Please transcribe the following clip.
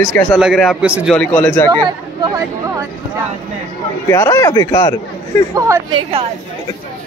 कैसा लग रहा है आपको संजौली कॉलेज आके? बहुत बहुत बहुत प्यारा या बेकार? बहुत बेकार।